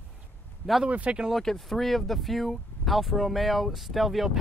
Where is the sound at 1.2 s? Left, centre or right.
Centre.